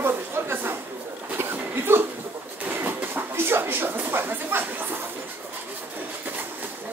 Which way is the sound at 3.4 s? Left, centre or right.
Right.